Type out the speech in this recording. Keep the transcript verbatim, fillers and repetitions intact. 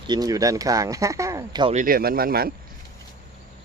กินอยู่ด้านข้าง เข้าเรื่อยๆมันมันมัน